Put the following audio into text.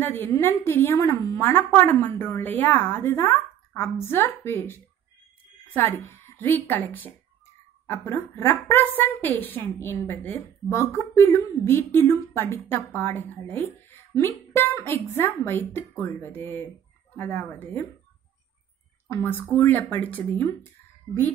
அது என்னன்னு தெரியாமல் நம்ம மனப்பாடம் பண்ணுறோம் இல்லையா, அதுதான் ரீகலெக்ஷன். அப்புறம் ரெப்ரசன்டேஷன் என்பது வகுப்பிலும் வீட்டிலும் படித்த பாடங்களை mid term exam வைத்து கொள்வது. அதாவது நம்ம ஸ்கூலில் படித்ததையும்.